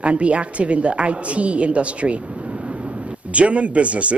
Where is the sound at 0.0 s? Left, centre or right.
Right.